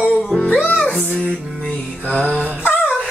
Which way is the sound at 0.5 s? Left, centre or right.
Left.